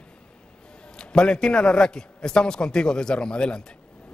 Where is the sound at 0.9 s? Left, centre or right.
Centre.